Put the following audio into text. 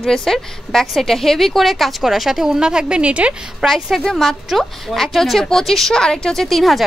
ড্রেসের ব্যাক সাইডটা হেভি করে কাজ করা, সাথে ওড়না থাকবে নেটের। প্রাইস থাকবে মাত্র একটা হচ্ছে 2500 আর একটা হচ্ছে 3000।